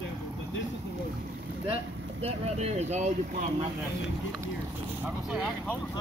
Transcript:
But this is the worst. That right there is all your problem right there. I'm gonna say I can hold it.